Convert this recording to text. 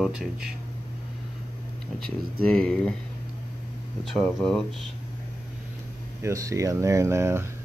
Voltage, which is there, the 12 volts. You'll see on there now.